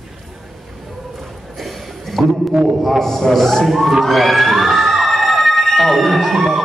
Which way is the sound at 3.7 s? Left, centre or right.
Centre.